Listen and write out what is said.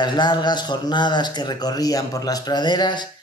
Las largas jornadas que recorrían por las praderas.